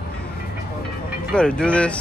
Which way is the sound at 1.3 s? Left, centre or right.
Centre.